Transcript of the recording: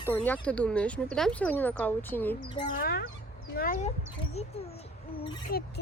Тон, як ти думаєш, ми підемо сьогодні на каву чи ні? Да, надо будет.